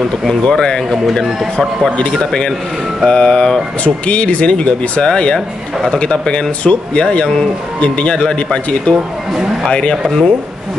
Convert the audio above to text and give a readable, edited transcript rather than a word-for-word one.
Untuk menggoreng, kemudian untuk hotpot. Jadi kita pengen suki di sini juga bisa ya, atau kita pengen sup ya, yang intinya adalah di panci itu airnya penuh.